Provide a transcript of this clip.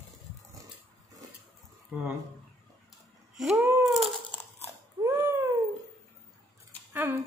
Vâng.